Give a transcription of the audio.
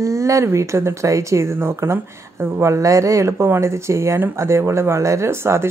എല്ലാവരും വീട്ടിലൊന്ന് ട്രൈ ചെയ്ത് നോക്കണം. അത് വളരെ എളുപ്പമാണ് ഇത് ചെയ്യാനും, അതേപോലെ വളരെ.